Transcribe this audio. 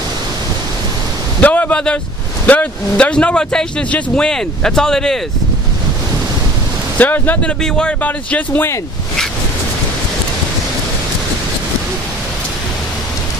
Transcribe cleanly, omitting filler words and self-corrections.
Don't worry about there's no rotation, it's just wind. That's all it is. There's nothing to be worried about, it's just wind.